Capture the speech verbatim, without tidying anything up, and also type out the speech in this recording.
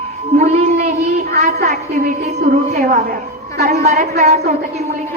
मुलींनीही ह्याच ॲक्टिव्हिटी सुरू ठेवाव्या, कारण बऱ्याच वेळा असं होतं की मुली.